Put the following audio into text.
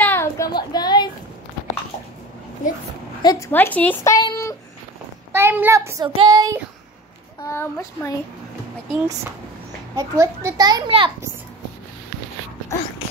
Now, come on, guys. Let's watch this time lapse, okay? Where's my things? Let's watch the time lapse. Okay.